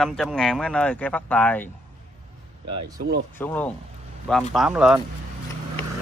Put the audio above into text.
500.000 mấy anh ơi, cây phát tài. Rồi xuống luôn. Xuống luôn. 38 lên.